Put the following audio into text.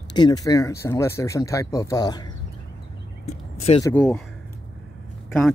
interference unless there's some type of physical contact.